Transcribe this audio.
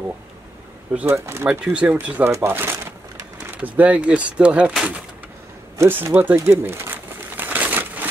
There's like my two sandwiches that I bought. This bag is still hefty. This is what they give me.